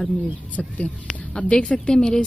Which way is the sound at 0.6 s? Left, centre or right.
Left.